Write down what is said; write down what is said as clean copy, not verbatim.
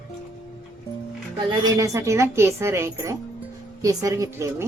Colour येण्यासाठी ना केसर आहे इकडे, केसर घेतली मी.